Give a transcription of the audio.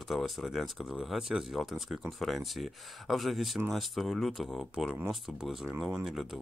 Поверталася радянська делегація з Ялтинської конференції, а вже 18 лютого опори мосту були зруйновані льодовиком.